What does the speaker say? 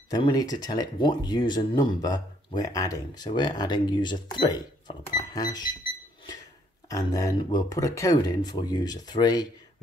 Then we need to tell it what user number we're adding. So we're adding user 3, followed by hash. And then we'll put a code in for user 3.